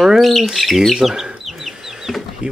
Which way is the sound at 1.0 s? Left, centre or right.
Centre.